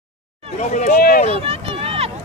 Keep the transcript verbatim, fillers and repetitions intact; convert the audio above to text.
Get over there, supporter.